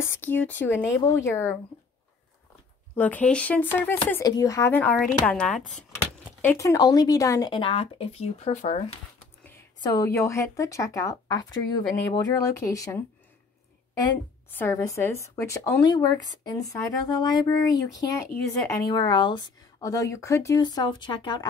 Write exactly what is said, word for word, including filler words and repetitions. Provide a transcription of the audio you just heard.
Ask you to enable your location services if you haven't already done that. It can only be done in app if you prefer. So you'll hit the checkout after you've enabled your location and services, which only works inside of the library. You can't use it anywhere else, although you could do self-checkout.